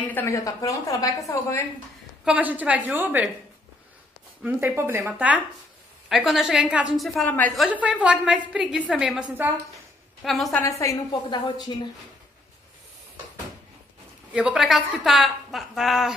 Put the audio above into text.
Também já tá pronta, ela vai com essa roupa mesmo. Como a gente vai de Uber, não tem problema, tá? Aí quando eu chegar em casa a gente se fala mais. Hoje foi um vlog mais preguiça mesmo, assim, só pra mostrar nós saindo um pouco da rotina. E eu vou pra casa que tá.